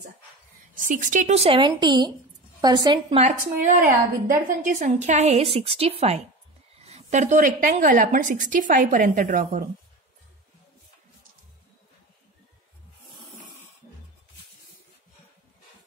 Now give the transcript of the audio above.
60 to 70% marks मिळणाऱ्या विद्यार्थ्यांची संख्या आहे 65. तर तो रेक्टँगल आपण 65 पर्यंत ड्रॉ करू.